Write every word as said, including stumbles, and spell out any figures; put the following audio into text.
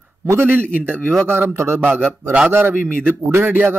முதலில் இந்த விவகாரம் தொடர்பாக ராதாரவி மீது உடனடியாக